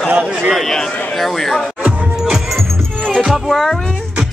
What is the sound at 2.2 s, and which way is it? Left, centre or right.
Music, centre.